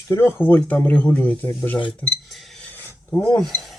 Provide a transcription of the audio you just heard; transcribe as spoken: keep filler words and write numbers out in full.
чотирьох вольт, там регулюєте, як бажаєте. Тому.